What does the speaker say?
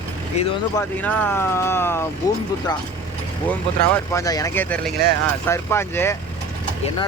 இது வந்து பார்த்தீங்கன்னா பூமிபுத்ராவா சர்பாஞ்சா எனக்கே தெரியலைங்களே. சர்பாஞ்சு. என்ன.